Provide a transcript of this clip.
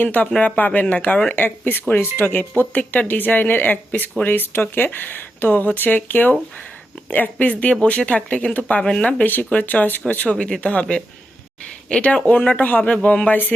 কিন্তু আপনারা পাবেন না, কারণ এক পিস করে স্টকে, প্রত্যেকটা ডিজাইনের এক পিস করে স্টকে। তো হচ্ছে কেউ এক পিস দিয়ে বসে থাকলে কিন্তু পাবেন না, বেশি করে চয়েস করে ছবি দিতে হবে। এটার ওড়নাটা হবে বোম্বাই।